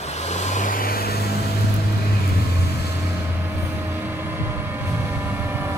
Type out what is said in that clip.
(no speech)